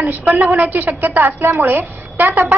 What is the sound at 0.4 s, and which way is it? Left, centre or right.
A woman's voice, right.